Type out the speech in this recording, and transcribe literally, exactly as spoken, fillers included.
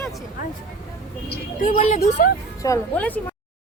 তুই বললে দুশো, চলো। বলেছি।